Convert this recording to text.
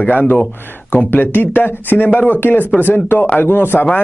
Cargando completita. Sin embargo, aquí les presento algunos avances.